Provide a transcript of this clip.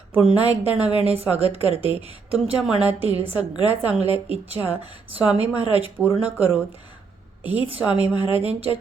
पुन्हा एकदा नव्याने स्वागत करते. तुमच्या मनातील सगळ्या चांगल्या इच्छा स्वामी महाराज पूर्ण करोत, हीच स्वामी महाराजांच्या.